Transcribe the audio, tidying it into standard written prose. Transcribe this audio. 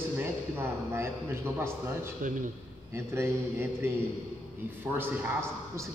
Que na época me ajudou bastante. 2 minutos. Entrei em força e raça, consegui.